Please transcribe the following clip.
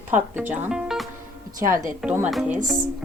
Patlıcan, 2 adet domates.